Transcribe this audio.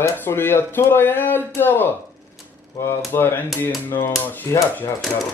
يحصل يا ترى يا ترى؟ والظاهر عندي انه شهاب.